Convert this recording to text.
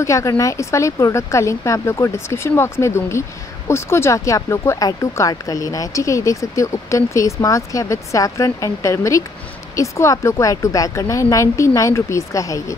तो क्या करना है, इस वाले प्रोडक्ट का लिंक मैं आप लोग को डिस्क्रिप्शन बॉक्स में दूंगी, उसको जाके आप लोग को add to cart कर लेना है, ठीक है। ये देख सकते हो उपटन फेस मास्क है with saffron and turmeric, इसको आप लोग को add to bag करना है। 99 रुपीज़ का है ये।